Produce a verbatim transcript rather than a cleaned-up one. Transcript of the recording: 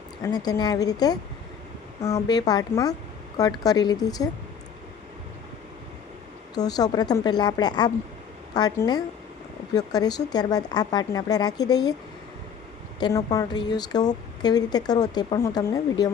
અને તેને આવી રીતે બે પાર્ટમાં કટ કરી લીધી છે. તો સૌપ્રથમ પહેલાં આપણે આ પાર્ટને ઉપયોગ કરીશું, ત્યારબાદ આ પાર્ટને આપણે રાખી દઈએ. તેનો પણ રીયુઝ કેવો કેવી રીતે કરવો તે પણ હું તમને વિડીયોમાં.